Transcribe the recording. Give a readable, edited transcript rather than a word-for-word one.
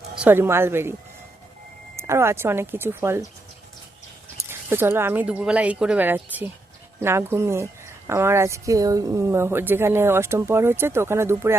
Sorry, mulberry. আরও আছে অনেক কিছু ফল। তো চলো, আমি দুপুরবেলা এই করে বেড়াচ্ছি না ঘুমিয়ে। আমার আজকে ওই যেখানে অষ্টম পর হচ্ছে, তো ওখানে দুপুরে।